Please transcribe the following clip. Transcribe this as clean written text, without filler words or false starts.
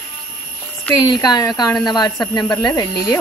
സ്ക്രീനിൽ കാണുന്ന വാട്സപ്പ് നമ്പറിൽ വെള്ളിയിൽ.